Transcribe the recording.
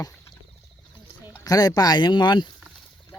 เขาได้ป่ายังมอน